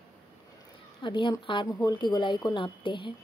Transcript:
अभी हम arm hole की गोलाई को नापते हैं।